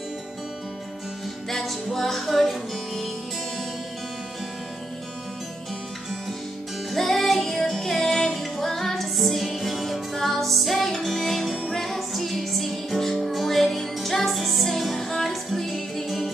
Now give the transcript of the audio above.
That you are hurting me. You play a game you want to see if I'll say your name and rest easy. I'm waiting just the same, my heart is bleeding.